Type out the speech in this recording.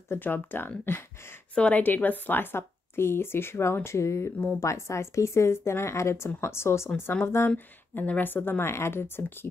The job done. So what I did was slice up the sushi roll into more bite-sized pieces. Then I added some hot sauce on some of them, and the rest of them I added some